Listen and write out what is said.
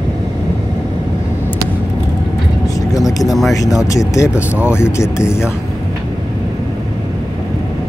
Chegando aqui na Marginal Tietê, pessoal, ó o Rio Tietê aí, ó.